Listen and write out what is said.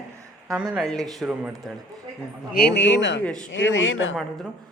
ಆಮೇಲೆ ಅಳ್ಲಿಕ್ಕೆ ಶುರು ಮಾಡ್ತಾಳೆ. ಹೋಗಿ ಹೋಗಿ ಎಷ್ಟೇ ಉಲ್ಟಾ ಮಾಡಿದ್ರು.